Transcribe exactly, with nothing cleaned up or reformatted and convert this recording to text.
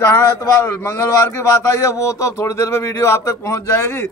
जहाँ एतवार मंगलवार की बात आई है वो तो थोड़ी देर में वीडियो आप तक पहुंच जाएगी।